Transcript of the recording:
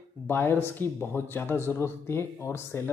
Buyers की बहुत ज़्यादा ज़रूरत होती है और सेलर।